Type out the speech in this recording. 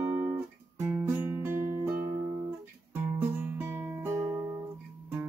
(no speech)